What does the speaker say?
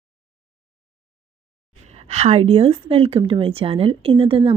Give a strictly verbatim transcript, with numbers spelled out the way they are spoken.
Hi dears, welcome to my channel. ഇന്നത്തെ.